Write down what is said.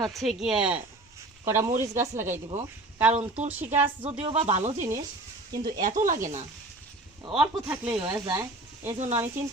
হচ্ছে গিয়ে কটা মরিচ গাছ লাগাই দিব, কারণ তুলসী গাছ যদিও বা ভালো জিনিস, কিন্তু এত লাগে না, অল্প থাকলেই হয়ে যায়। এই জন্য আমি চিন্তা।